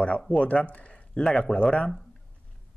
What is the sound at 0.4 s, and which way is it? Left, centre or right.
Speech, left.